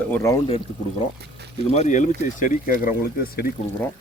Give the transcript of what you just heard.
ஒரு ரவுண்ட் எடுத்து கொடுக்குறோம். இது மாதிரி எலுமிச்சை செடி கேட்குறவங்களுக்கு செடி கொடுக்குறோம்.